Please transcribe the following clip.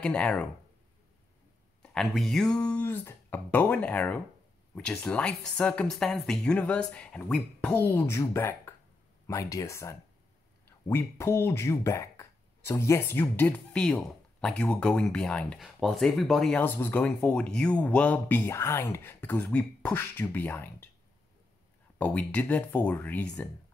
An arrow. And we used a bow and arrow, which is life, circumstance, the universe, and we pulled you back, my dear son. We pulled you back. So yes, you did feel like you were going behind. Whilst everybody else was going forward, you were behind because we pushed you behind. But we did that for a reason.